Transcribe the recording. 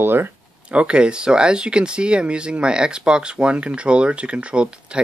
Okay, so as you can see, I'm using my Xbox One controller to control the